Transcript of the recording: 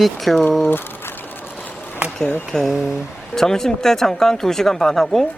BBQ. 오케이, 오케이. 점심 때 잠깐 2시간 반 하고.